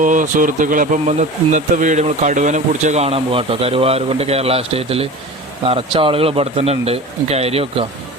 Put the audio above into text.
സുഹൃത്തുക്കളെ, അപ്പം ഇന്നത്തെ വീഡിയോ നമ്മൾ കടുവനെ പിടിച്ച് കാണാൻ പോകാം കേട്ടോ. കരുവാരക്കുണ്ട് കേരള സ്റ്റേറ്റിൽ നിറച്ച ആളുകൾ ഇവിടെ തന്നെ ഉണ്ട്. കയറി വെക്കുക.